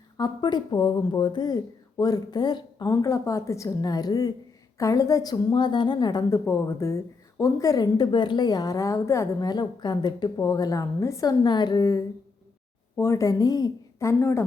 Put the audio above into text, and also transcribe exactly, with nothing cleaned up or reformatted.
அப்படி போகும்போது ஒருத்தர் அவங்கள பார்த்து சொன்னார், கழுதை சும்மா தானே நடந்து போகுது, உங்கள் ரெண்டு பேரில் யாராவது அது மேலே உட்காந்துட்டு போகலாம்னு சொன்னார். உடனே தன்னோட.